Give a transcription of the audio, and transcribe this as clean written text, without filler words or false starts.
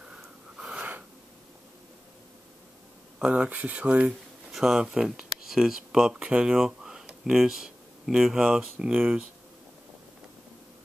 Obnoxiously triumphant, says Bob Kennel, News, Newhouse News.